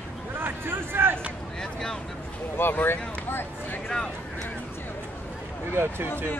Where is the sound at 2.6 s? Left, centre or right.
Left.